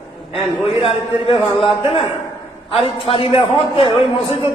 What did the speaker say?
N হইয়েরে আরিত Fariba fun লাগদে না? আরিত ফারিবা হঁত্তে? ওই মসজিদত।